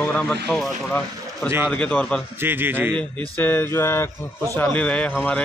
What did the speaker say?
Programme रखा हुआ थोड़ा प्रसाद के तौर पर। जी जी जी। इससे जो है खुशहाली रहे हमारे।